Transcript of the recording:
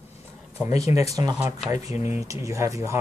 For making the external hard drive, you have your hard